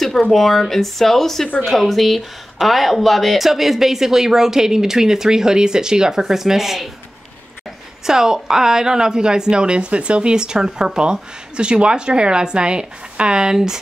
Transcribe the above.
Super warm and so super cozy. I love it. Sophie is basically rotating between the three hoodies that she got for Christmas. So I don't know if you guys noticed, but Sophie has turned purple. So she washed her hair last night and